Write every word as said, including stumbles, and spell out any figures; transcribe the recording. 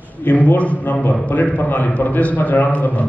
Embossed number plate प्रणाली प्रदेशमा जडान गर्न।